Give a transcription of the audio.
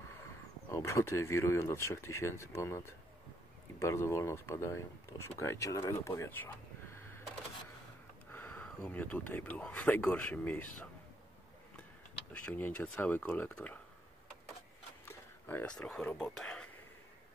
Obroty wirują do 3000 ponad i bardzo wolno spadają. To szukajcie lewego powietrza. U mnie tutaj było w najgorszym miejscu. Do ściągnięcia cały kolektor. A jest trochę roboty.